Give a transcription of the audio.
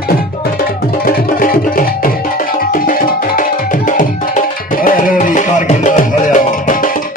اے روزی کر گھن بھلیا۔